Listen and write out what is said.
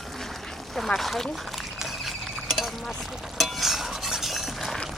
মাখাইনি সব মাছ।